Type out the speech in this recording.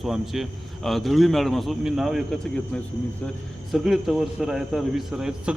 आमचे दळवी मॅडम असो, मी नाव एकाचं घेत नाही, सुमित सर, सगळे तवर सर आहेत, रवी सर आहेत, सगळे.